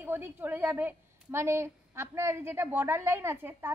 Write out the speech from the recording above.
ওদিক চলে যাবে, মানে আপনার যেটা বর্ডার লাইন আছে তার।